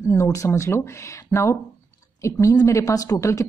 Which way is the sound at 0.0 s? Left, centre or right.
Left.